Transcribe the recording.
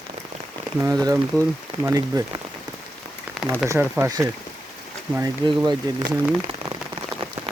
নয়ারামপুর মানিকবেগ মাদ্রাসার পাশে মানিকবেগ বাই দিছি আমি।